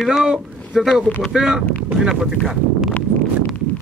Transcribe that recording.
Zao zinataka kupotea zinapatikana.